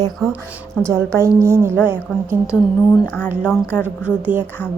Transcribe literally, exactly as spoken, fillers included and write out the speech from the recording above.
দেখো জলপাই নিয়ে নিল, এখন কিন্তু নুন আর লঙ্কার গুঁড়ো দিয়ে খাবো।